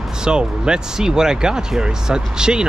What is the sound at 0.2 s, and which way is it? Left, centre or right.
Speech, centre.